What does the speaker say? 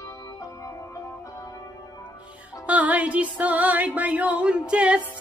I decide my own destiny.